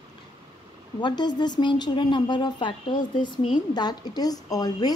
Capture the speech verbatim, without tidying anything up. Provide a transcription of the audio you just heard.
What does this mean, children? Number of factors. This means that it is always